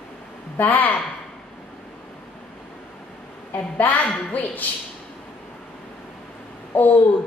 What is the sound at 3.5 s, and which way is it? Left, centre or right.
A woman's voice, left.